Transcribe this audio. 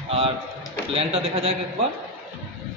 আর প্ল্যানটা দেখা যাক একবার।